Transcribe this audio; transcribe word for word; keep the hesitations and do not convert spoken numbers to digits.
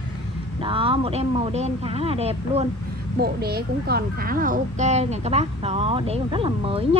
Đó, một em màu đen khá là đẹp luôn. Bộ đế cũng còn khá là ok này các bác. Đó, đế còn rất là mới nha.